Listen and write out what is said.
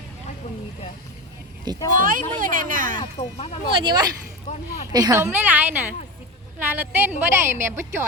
โอ้ยมือนั่นน่ะ มือที่ว่า ต้มหลายๆน่ะ ลาละเต้นบ่ได้แม่บ่จอด